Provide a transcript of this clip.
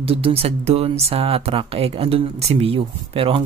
Doon sa truck, eh, andun si Miyu. Pero hanggang